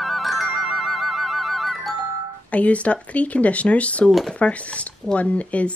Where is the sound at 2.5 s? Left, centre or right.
Left.